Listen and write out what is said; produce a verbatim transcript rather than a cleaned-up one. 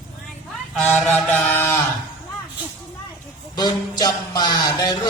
อาราดา บุญจำมาได้ร่วม